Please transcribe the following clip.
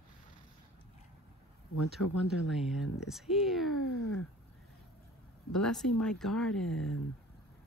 Winter Wonderland is here, blessing my garden.